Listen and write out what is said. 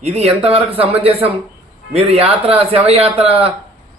ఇది ఎంతవరకు సమంజసం? మీరు యాత్ర, శవయాత్ర.